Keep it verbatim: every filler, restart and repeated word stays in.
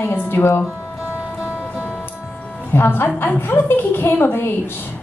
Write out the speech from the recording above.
As a duo. Um, I, I kind of think he came of age.